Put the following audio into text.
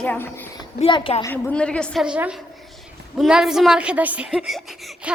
Bir dakika, bunları göstereceğim. Bunlar bizim arkadaşlar.